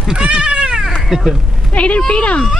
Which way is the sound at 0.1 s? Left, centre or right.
Right.